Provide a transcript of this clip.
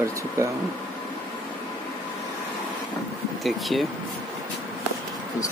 कर चुका हूँ। देखिए।